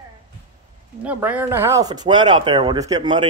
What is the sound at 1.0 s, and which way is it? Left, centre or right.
Speech, centre.